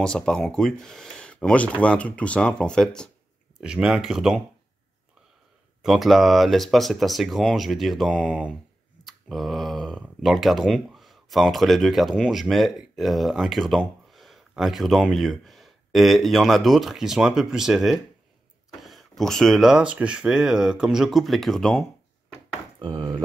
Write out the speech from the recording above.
Ça part en couille. Mais moi, j'ai trouvé un truc tout simple, en fait. Je mets un cure-dent. Quand l'espace est assez grand, je vais dire dans le cadron, enfin entre les deux cadrons, je mets un cure-dent au milieu. Et il y en a d'autres qui sont un peu plus serrés. Pour ceux-là, ce que je fais, comme je coupe les cure-dents, là,